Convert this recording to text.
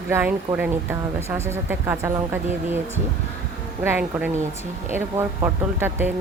Grind করে নিতে হবে। শাঁসের সাথে কাঁচা লঙ্কা দিয়ে দিয়েছি, গ্রাইন্ড করে নিয়েছি। এরপর পটলটাতে